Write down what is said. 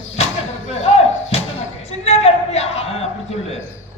சின்ன கருப்பியா? அப்படி சொல்லு.